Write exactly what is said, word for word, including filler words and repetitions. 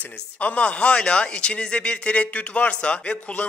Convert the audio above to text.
Ama hala içinizde bir tereddüt varsa ve kullan